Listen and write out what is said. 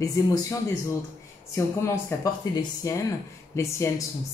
Les émotions des autres. Si on commence qu'à porter les siennes, les siennes sont